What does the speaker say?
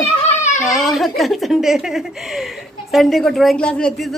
हाँ, कल संडे को ड्राइंग क्लास रहती है।